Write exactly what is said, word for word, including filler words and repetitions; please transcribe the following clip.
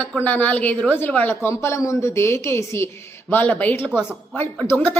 కాకుండా నాలుగైదు రోజులు వాళ్ళ కొంపల ముందు దేకేసి వాళ్ళ బయటల కోసం వాళ్ళు దొంగతనం.